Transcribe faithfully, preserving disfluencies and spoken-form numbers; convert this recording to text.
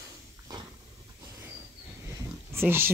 See, she's